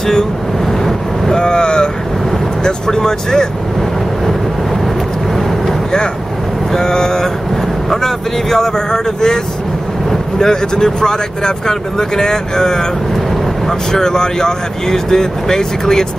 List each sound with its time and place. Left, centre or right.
0.8 s vehicle: centre
1.4 s vehicle: left
2.6 s speech: centre
6.7 s speech: centre
7.9 s speech: centre
10.4 s speech: centre